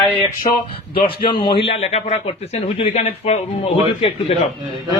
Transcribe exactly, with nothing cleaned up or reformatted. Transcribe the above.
একশো দশ জন মহিলা লেখাপড়া করতেছেন। হুজুর, এখানে হুজুরকে একটু দেখাও।